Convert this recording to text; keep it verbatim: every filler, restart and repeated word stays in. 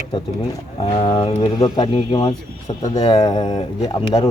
तर तुम्ही अं, विरोधकांनी किंवा सत्ता जे आमदार.